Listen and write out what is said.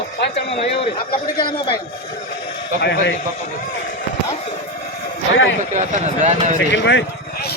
आपला कुठे गेला मोबाईल? बापू. शकील भाई.